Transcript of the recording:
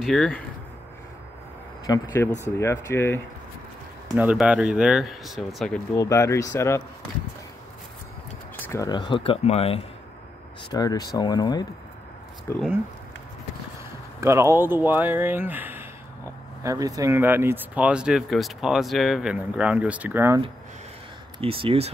Here, jumper cables to the FJ, another battery there, so it's like a dual battery setup. Just gotta hook up my starter solenoid. Boom. Got all the wiring, everything that needs positive goes to positive, and then ground goes to ground. ECU's